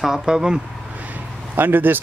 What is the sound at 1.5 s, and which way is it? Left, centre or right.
Speech, right.